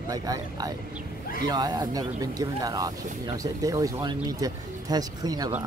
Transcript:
Like I've never been given that option. You know, so they always wanted me to test clean of